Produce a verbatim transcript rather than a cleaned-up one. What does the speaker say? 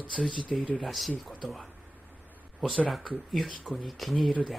通じているらしいことは、おそらく雪子に気に入るで。